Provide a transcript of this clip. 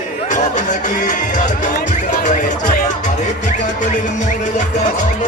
হল নাকি আর কম্পিউটার হয়েছে। আরে টিকাটুলির মোড়ে একটা হল।